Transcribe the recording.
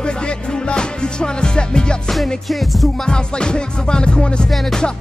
Forget new life. You trying to set me up, sending kids to my house like pigs around the corner, standing tough.